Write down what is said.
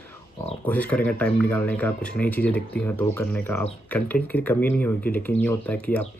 और कोशिश करेंगे टाइम निकालने का, कुछ नई चीज़ें दिखती हैं तो वो करने का। अब कंटेंट की कमी नहीं होगी, लेकिन ये होता है कि आप।